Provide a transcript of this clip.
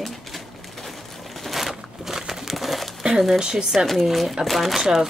And then she sent me a bunch of